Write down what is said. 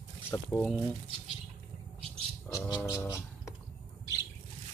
Tepung.